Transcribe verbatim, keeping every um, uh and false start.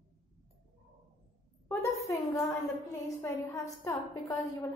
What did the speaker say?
Put the finger in the place where you have stuck because you will